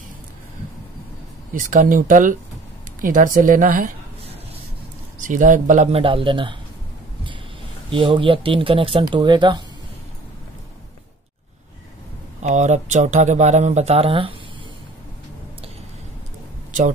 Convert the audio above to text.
इसका न्यूट्रल इधर से लेना है, सीधा एक बल्ब में डाल देना है। ये हो गया 3 connection two way का। और अब चौथा के बारे में बता रहे हैं। चौथा।